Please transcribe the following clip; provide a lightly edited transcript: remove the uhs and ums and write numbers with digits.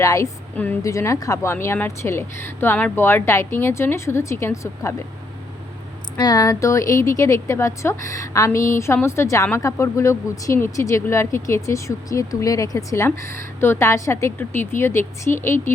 Rice দুজনা খাবো, আমি আমার ছেলে। তো আমার বর ডায়েটিংয়ের জন্য শুধু চিকেন স্যুপ খাবে। তো এই দিকে দেখতে পাচ্ছ আমি সমস্ত জামা কাপড়গুলো গুছিয়ে নিচ্ছি, যেগুলো আর কি কেচে শুকিয়ে তুলে রেখেছিলাম। তো তার সাথে একটু টিভিও দেখছি। এই।